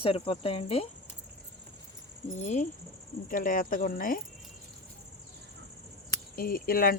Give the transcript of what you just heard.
సరిపోతాయండి. ఇవి ఇంకా లేతగా ఉన్నాయి. ఇలాంటి.